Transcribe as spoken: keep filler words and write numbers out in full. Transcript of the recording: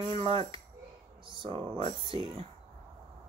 Look. So let's see.